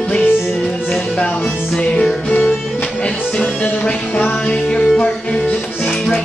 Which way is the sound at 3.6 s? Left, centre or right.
Left.